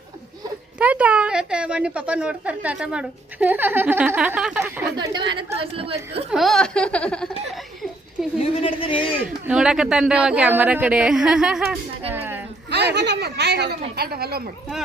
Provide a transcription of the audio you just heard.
ಟಾಟಾ. ಟಾಟಾ ಮಣ್ಣಿ ಪಾಪ ನೋಡ್ತಾರೆ, ಟಾಟಾ ಮಾಡು. ನೋಡಕತ್ತಾನ್ರಿ ಅವ ಕ್ಯಾಮರಾ ಕಡೆ.